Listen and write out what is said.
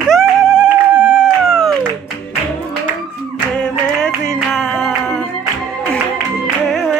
Ewe.